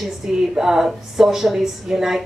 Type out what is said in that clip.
Is the Socialist United.